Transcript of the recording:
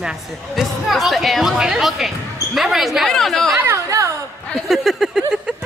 Master. This is the M1. Okay. Mid-range master. We don't know. I don't know.